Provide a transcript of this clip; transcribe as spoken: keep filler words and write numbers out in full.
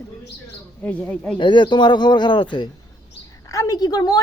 এই যে এই এই এই যে তোমারও খবর খারাপ আছে। আমি কি করবো?